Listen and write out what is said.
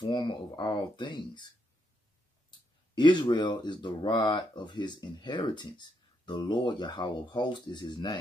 Former of all things. Israel is the rod of his inheritance. The Lord Yahweh of hosts is his name.